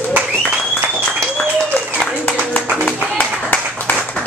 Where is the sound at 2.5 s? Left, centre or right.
Left.